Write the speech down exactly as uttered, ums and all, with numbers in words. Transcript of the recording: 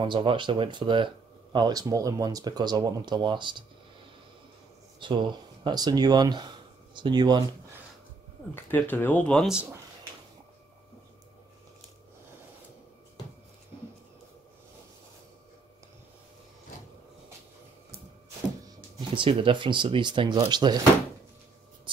Ones. I've actually went for the Alex Moulton ones because I want them to last. So that's the new one, that's the new one. And compared to the old ones, you can see the difference that these things actually.